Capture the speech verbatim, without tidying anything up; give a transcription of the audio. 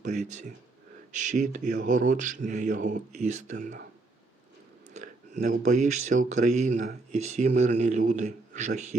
Безпеці, щит і огородження його істина. Не вбоїшся, Україна, і всі мирні люди жахів.